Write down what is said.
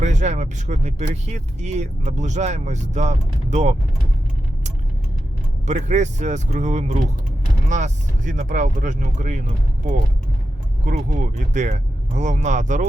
Проїжджаємо пішохідний перехід і наближаємось до перехрестя з круговим рухом. У нас, згідно правил дорожнього України, по кругу йде головна дорога.